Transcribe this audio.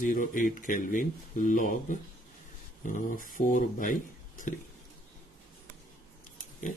08 Kelvin log 4 by 3. Okay.